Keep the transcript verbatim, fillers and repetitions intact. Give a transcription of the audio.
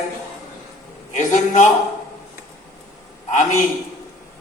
এজন্য আমি।